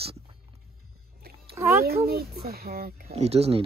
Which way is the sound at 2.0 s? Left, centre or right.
Right.